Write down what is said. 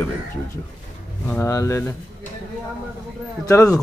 ཨ་ལེ་ལེ། ཅ་ལག་